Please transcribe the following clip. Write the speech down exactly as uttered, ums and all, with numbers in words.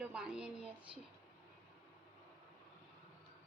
বানিয়ে নিয়েছি।